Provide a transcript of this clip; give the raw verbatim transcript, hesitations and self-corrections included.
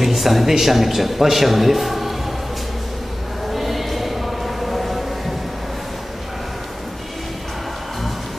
Milisaniyede işlem yapacak. Başlayalım Elif.